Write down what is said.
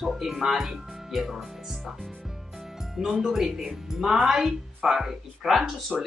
E mani dietro la testa. Non dovrete mai fare il crunch.